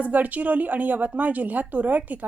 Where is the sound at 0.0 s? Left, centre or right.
Right.